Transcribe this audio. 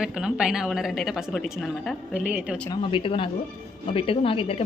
పెట్టుకున్నాం. పైన ఓనర్ అంటే అయితే పసుపు కొట్టించింది అనమాట. వెళ్ళి అయితే వచ్చినాం. మా బిట్టుకు నాకు ఇద్దరికి.